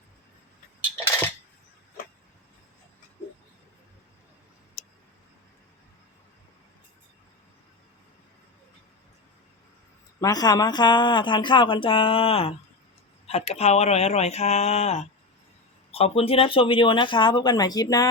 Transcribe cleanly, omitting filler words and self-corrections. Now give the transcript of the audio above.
มาค่ะ มาค่ะ ทานข้าวกันจ้า ผัดกะเพราอร่อยอร่อยค่ะ ขอบคุณที่รับชมวิดีโอนะคะ พบกันใหม่คลิปหน้า